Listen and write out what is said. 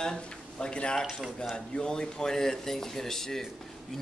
Like an actual gun. You only point it at things you're going to shoot. You